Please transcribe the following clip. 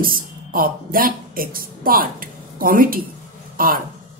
Of that expert committee are.